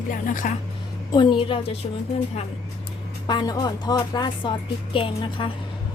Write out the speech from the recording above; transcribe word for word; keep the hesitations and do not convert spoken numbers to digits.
แล้วนะคะ วันนี้เราจะชวนเพื่อนๆทำ ปลาเนื้ออ่อนทอดราดซอสพริกแกงนะคะ